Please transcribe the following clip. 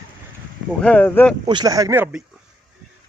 وهذا واش لحقني ربي.